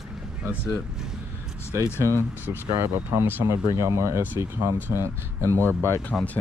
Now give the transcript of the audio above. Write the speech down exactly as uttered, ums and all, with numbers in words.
That's it. Stay tuned, subscribe. I promise I'm gonna bring y'all more S E content and more bike content.